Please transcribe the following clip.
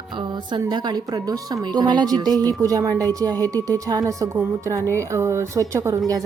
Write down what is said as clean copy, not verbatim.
संध्याकाळी प्रदोष समय. तुम्हाला जिथे ही पूजा मांडायची आहे तिथे छान असं गोमूत्राने स्वच्छ करून घ्या.